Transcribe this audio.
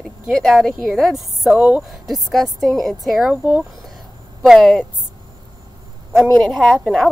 Get out of here. That's so disgusting and terrible. But I mean, it happened. I